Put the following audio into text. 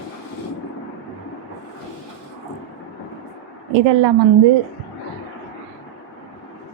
இதெல்லாம் வந்து.